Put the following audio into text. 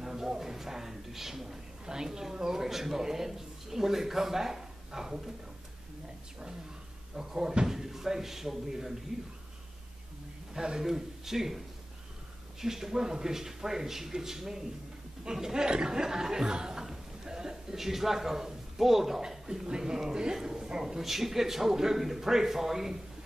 I'm walking fine this morning. Thank you, Lord. Praise the Lord. Will it come back? I hope it don't. That's right. According to your faith, so be it unto you. Hallelujah. See, Sister Wilma gets to pray and she gets mean. She's like a bulldog. When she gets hold of you to pray for you,